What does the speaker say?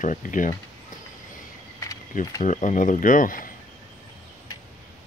Track again. Give her another go.